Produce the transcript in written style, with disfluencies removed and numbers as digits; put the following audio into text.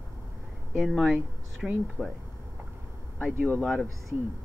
In my screenplay, I do a lot of scenes.